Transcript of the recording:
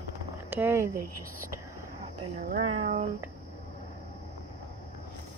Okay, they're just hopping around.